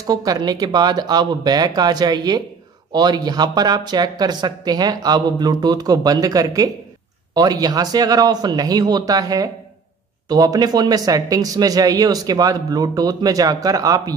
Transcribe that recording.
इसको करने के बाद अब बैक आ जाइए और यहाँ पर आप चेक कर सकते हैं अब ब्लूटूथ को बंद करके, और यहाँ से अगर ऑफ नहीं होता है तो अपने फ़ोन में सेटिंग्स में जाइए, उसके बाद ब्लूटूथ में जाकर आप।